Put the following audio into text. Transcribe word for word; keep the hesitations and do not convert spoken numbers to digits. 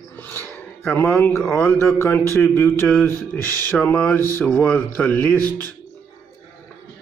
Among all the contributors, Shama's was the least.